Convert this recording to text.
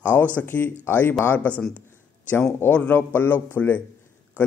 आओ सखी आई बहार बसंत, चहुँ ओर नव पल्लव फूले।